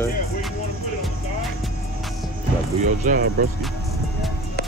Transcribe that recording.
Yeah, where you want to put it on the side? Gotta do your job, broski.